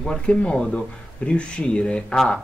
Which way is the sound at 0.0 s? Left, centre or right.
Centre.